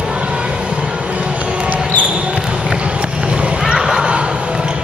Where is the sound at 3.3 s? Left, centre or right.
Right.